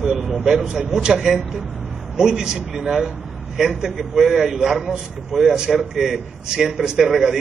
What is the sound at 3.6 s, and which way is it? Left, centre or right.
A man's voice, centre.